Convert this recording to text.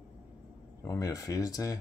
You want me to feed it to you?